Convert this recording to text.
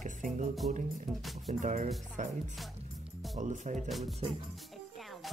A single coating of entire sides, all the sides I would say.